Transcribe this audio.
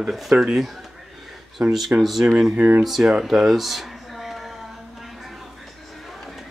At 30. So I'm just going to zoom in here and see how it does.